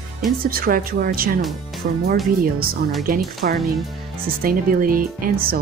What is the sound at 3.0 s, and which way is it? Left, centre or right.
Speech, right.